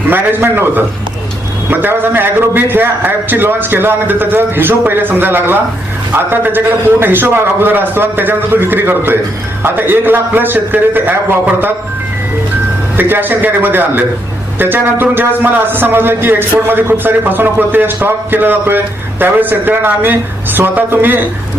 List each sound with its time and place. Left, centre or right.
0.1 s a man's voice: right
13.0 s a man's voice: right